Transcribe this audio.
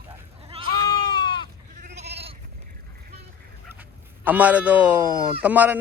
અમારે તો તમારે.